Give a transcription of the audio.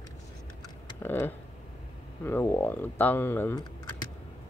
咩黃燈咁。